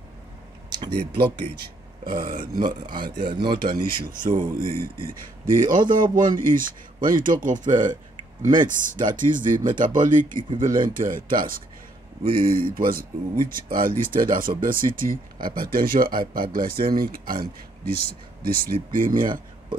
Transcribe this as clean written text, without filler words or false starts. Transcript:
The blockage, not an issue. So the other one is when you talk of METs, that is the metabolic equivalent task. It was which are listed as obesity, hypertension, hyperglycemic, and dyslipidemia.